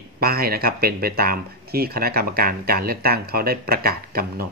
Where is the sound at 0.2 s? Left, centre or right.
Right.